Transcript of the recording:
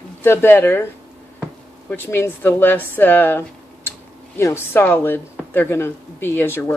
the better, which means the less, solid they're going to be as you're working.